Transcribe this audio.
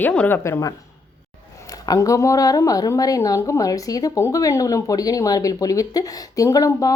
முருகப்பெருமான். அங்கமோராரும் அருமறை நான்கும் அருள் செய்து பொங்கு வெண்ணூலும் பொடியணி மார்பில் பொலிவித்து திங்களும்.